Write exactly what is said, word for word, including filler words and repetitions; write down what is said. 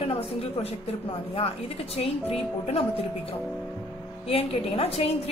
நம்ம single crochet திருப்பணும் இல்லையா, இதுக்கு செயின் த்ரீ போட்டு நம்ம திருப்பிக்கிறோம். ஏன்னு கேட்டிங்கன்னா செயின் த்ரீ.